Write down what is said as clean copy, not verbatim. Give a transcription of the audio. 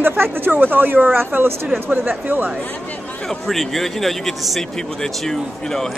The fact that you're with all your fellow students, what did that feel like? Felt pretty good. You know, you get to see people that you know,